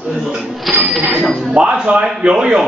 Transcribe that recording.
划船、游泳。